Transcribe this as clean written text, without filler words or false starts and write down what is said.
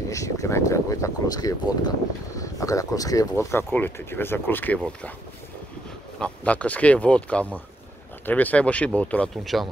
Liniștit, că n-ai treabă. Uite, acolo scrie vodka. Dacă de acolo scrie vodka, acolo te vezi, acolo scrie vodka. No, dacă scrie vodka, mă, trebuie să aibă și băutură atunci, mă.